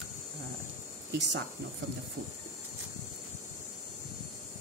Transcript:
They suck, no, from the food.